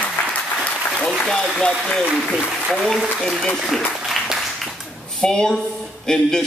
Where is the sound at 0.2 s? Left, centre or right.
Left.